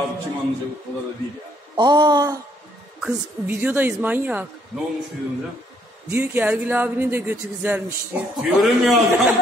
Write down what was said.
Abi kim anlayacak, o kadar da değil ya. Aa, kız videodayız manyak. Ne olmuş videomda? Diyor ki Ergül abinin de götü güzelmiş diyor. Diyorum ya adam.